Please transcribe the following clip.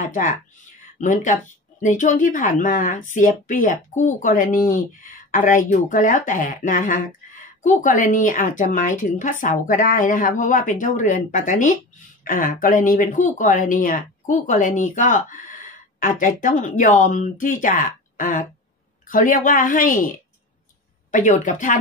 อาจจะ เหมือนกับในช่วงที่ผ่านมาเสียเปรียบคู่กรณีอะไรอยู่ก็แล้วแต่นะคะ คู่กรณีอาจจะหมายถึงพระเสาร์ก็ได้นะคะเพราะว่าเป็นเจ้าเรือนปัตตนิ กรณีเป็นคู่กรณีคู่กรณีก็ อาจจะต้องยอมที่จะ เขาเรียกว่าให้ ประโยชน์กับท่าน